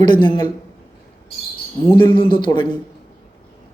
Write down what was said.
ഇവിടെ ഞങ്ങൾ 3-ൽ നിന്ന് തുടങ്ങി.